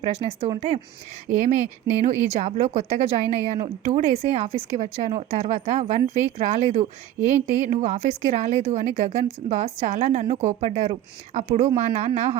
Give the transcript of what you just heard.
ప్రశ్నిస్తూ ఉంటే, ఏమే నేను ఈ జాబ్లో కొత్తగా జాయిన్ అయ్యాను, 2 డేసే ఆఫీస్కి వచ్చాను, తర్వాత 1 వీక్ రాలేదు, ఏంటి నువ్వు ఆఫీస్కి రాలేదు అని గగన్ బాస్ చాలా నన్ను కోప్పడ్డారు. అప్పుడు మా నాన్న.